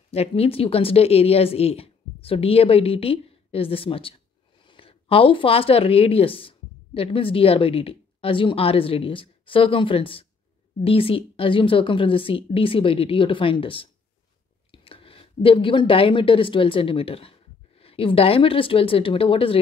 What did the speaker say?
That means you consider area as A. So dA by dt is this much. How fast are radius? That means dr by dt. Assume r is radius. Circumference, dc. Assume circumference is c. Dc by dt. You have to find this. They've given diameter is 12 centimeter. If diameter is 12 centimeter, what is